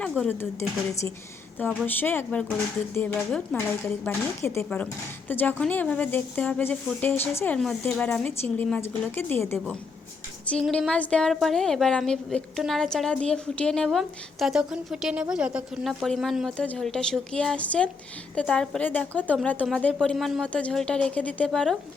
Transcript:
গরুর দুধ দিয়ে করেছি। তো অবশ্যই একবার গরুর দুধ দিয়ে এভাবেও মালাইকারি বানিয়ে খেতে পারো। তো যখনই এভাবে দেখতে হবে যে ফুটে এসেছে, এর মধ্যে এবার আমি চিংড়ি মাছগুলোকে দিয়ে দেবো। চিংড়ি মাছ দেওয়ার পরে এবার আমি একটু নাড়াচাড়া দিয়ে ফুটিয়ে নেব। ততক্ষণ ফুটিয়ে নেব যতক্ষণ না পরিমাণ মতো ঝোলটা শুকিয়ে আসছে। তো তারপরে দেখো তোমরা তোমাদের পরিমাণ মতো ঝোলটা রেখে দিতে পারো।